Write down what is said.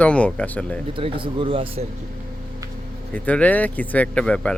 চমক আসলে। ভিতরে কিছু গরু আছে আর কি। ভিতরে কিছু একটা ব্যাপার।